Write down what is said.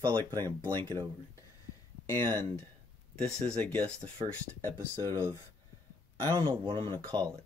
Felt like putting a blanket over it. And this is, I guess, the first episode of, I don't know what I'm going to call it.